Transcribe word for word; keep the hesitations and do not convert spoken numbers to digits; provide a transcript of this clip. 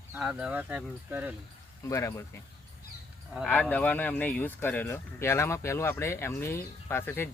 આ દવા સાહેબ યુઝ કરેલી. બરાબર છે. આ દવાનો એમને યુઝ કરેલો. પહેલામાં પહેલું આપણે એમની પાસેથી.